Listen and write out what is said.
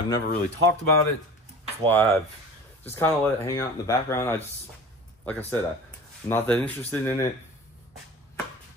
I've never really talked about it. That's why I've just kind of let it hang out in the background. I just, like I said, I'm not that interested in it.